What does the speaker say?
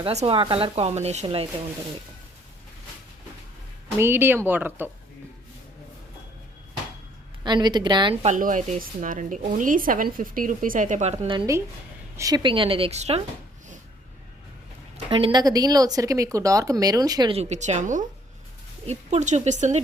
కదా, సో ఆ కలర్ కాంబినేషన్లో అయితే ఉంటుంది, మీడియం బార్డర్తో and with grand పళ్ళు అయితే ఇస్తున్నారండి. ఓన్లీ 750 రూపీస్ అయితే పడుతుందండి. షిప్పింగ్ అనేది ఎక్స్ట్రా. అండ్ ఇందాక దీనిలో వచ్చేసరికి మీకు dark maroon shade చూపించాము. ఇప్పుడు చూపిస్తుంది.